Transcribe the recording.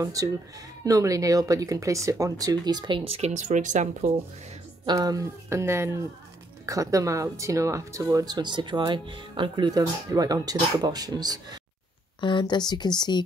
Onto normally nail, but you can place it onto these paint skins, for example, and then cut them out, you know, afterwards once they dry, and glue them right onto the cabochons. And as you can see,